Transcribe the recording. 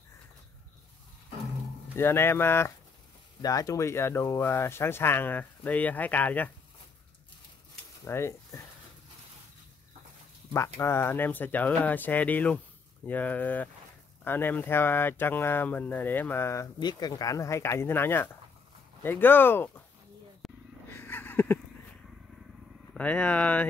Giờ anh em đã chuẩn bị đồ sẵn sàng đi hái cà nha. Đấy. Bạn anh em sẽ chở xe đi luôn. Giờ anh em theo chân mình để mà biết căn cảnh hái cà như thế nào nha. Let's go. Đấy.